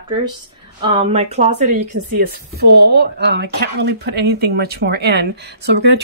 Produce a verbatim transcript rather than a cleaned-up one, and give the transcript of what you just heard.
Um, my closet, as you can see, is full. Um, I can't really put anything much more in. So we're gonna